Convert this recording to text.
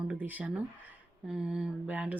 తీశాను. బ్యాండ్.